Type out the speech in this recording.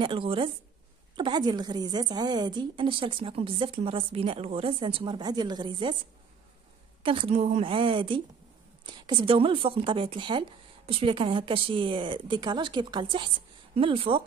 الغرز 4 ديال الغريزات عادي. أنا شاركت معكم بزاف المرات بناء الغرز، هانتوما 4 ديال الغريزات كنخدموهم عادي. كتبداو من الفوق من طبيعة الحال باش الا كان هكا شي décalage كيبقى لتحت من الفوق.